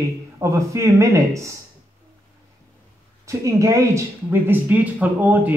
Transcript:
Of a few minutes to engage with this beautiful audience.